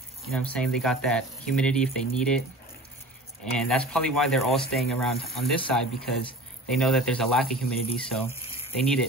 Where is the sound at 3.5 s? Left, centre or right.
Centre.